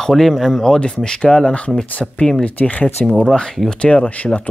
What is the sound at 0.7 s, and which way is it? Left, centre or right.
Speech, left.